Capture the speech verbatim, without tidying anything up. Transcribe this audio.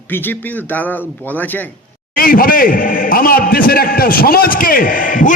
বিজেপির দালাল বলা যায়? এইভাবে আমার দেশের একটা সমাজকে।